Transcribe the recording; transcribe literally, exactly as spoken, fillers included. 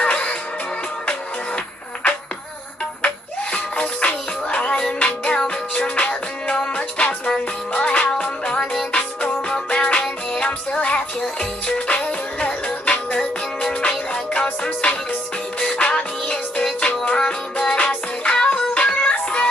I see you eyeing me down, but you'll never know much past my name or how I'm running this room around and that I'm still half your age. Yeah, you look, look, look, looking at me like I'm some sweet escape. Obvious that you want me, but I said I will want myself.